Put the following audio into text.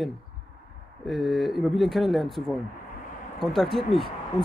Immobilien kennenlernen zu wollen. Kontaktiert mich.